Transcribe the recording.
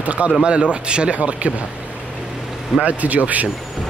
متقابله، ما اللي رحت تشاليح واركبها، ما عاد تجي option.